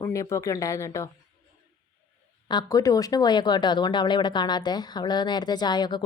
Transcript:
ഉണ്ണിയപ്പമൊക്കെ ഉണ്ടായിരുന്നു കേട്ടോ. അക്കു ട്യൂഷന് പോയേക്കോ കേട്ടോ, അതുകൊണ്ട് അവളെ ഇവിടെ കാണാത്തെ. അവൾ നേരത്തെ ചായയൊക്കെ.